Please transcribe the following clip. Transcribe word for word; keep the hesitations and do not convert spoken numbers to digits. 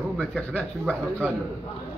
ما تخضعش لواحد القانون.